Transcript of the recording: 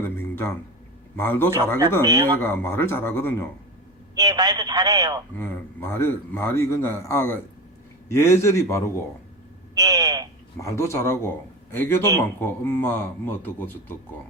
맹장. 말도 잘하거든. 얘가 말을 잘하거든요. 예, 말도 잘해요. 예, 말이 그냥 아가 예절이 바르고 예. 말도 잘하고 애교도 예. 많고 엄마 뭐 어떻고 저떻고.